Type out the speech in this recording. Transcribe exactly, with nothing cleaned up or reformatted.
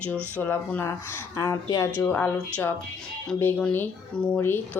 ছোলা ভুনা, পেঁয়াজু, আলুর চপ, বেগুনি, মুড়ি। তো।